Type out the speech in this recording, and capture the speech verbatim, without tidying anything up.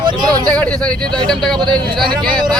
ಇಬ್ರು ಒಂದೇ ಗಾಡಿ ಸರ್ ಇದ್ದಿದ್ದು. ಐಟಮ್ ತಗೋಬೋದ ನಿಧಾನಕ್ಕೆ.